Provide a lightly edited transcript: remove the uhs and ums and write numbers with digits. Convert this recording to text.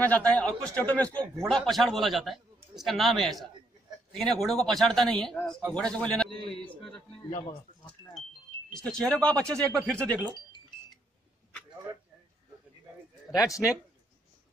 जाता है और कुछ स्टेटों में इसको घोड़ा पछाड़ बोला जाता है, इसका नाम है ऐसा। लेकिन ये घोड़े को पछाड़ता नहीं है और घोड़े से कोई लेना। इसके चेहरे को आप अच्छे से एक बार फिर से देख लो, रैट स्नेक।